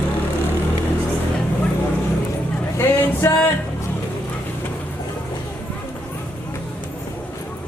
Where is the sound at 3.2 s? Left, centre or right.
Left.